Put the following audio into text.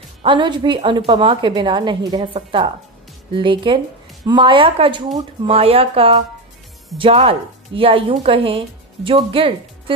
अनुज भी अनुपमा के बिना नहीं रह सकता। लेकिन माया का झूठ, माया का जाल, या यूं कहें जो गिल्ट।